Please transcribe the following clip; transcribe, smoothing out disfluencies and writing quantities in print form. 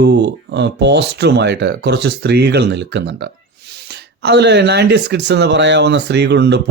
പോസ്റ്ററുമായിട്ട് കുറച്ച് സ്ത്രീകൾ നിൽക്കുന്നുണ്ട്. അതിൽ 90s kids എന്ന് പറയാവുന്ന സ്ത്രീകളുണ്ട്.